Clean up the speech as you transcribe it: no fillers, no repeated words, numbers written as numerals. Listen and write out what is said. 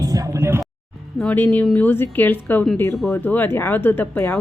ನೋಡಿ, ನೀವು ಮ್ಯೂಸಿಕ್ ಕೇಳಿಸ್ಕೊಂಡಿರ್ಬೋದು. ಅದು ಯಾವುದಪ್ಪ, ಯಾವ.